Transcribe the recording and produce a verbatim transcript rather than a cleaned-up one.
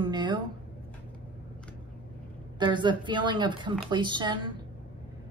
New. There's a feeling of completion.